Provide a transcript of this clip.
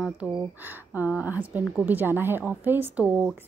तो हस्बैंड को भी जाना है ऑफिस, तो।